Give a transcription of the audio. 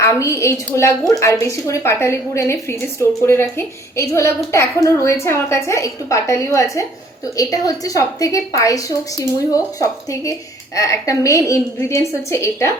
আমি এই ঝোলা গুড় আর বেশি করে পাটালি গুড় এনে ফ্রিজে স্টোর করে রাখি। এই ঝোলা গুড়টা এখনো রয়েছে আমার কাছে, একটু পাটালিও আছে। তো এটা হচ্ছে সব থেকে পায়েস হোক সিমুই হোক সব থেকে একটা মেন ইনগ্রিডিয়েন্টস হচ্ছে এটা।